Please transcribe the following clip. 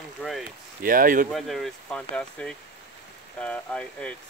Great. The Yeah, you look. weather is fantastic. I ate